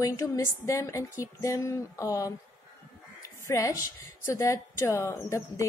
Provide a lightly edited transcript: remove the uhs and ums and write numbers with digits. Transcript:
Going to mist them and keep them fresh so that they